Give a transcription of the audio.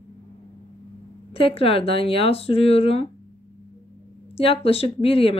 Tekrardan yağ sürüyorum. Yaklaşık 1 yemek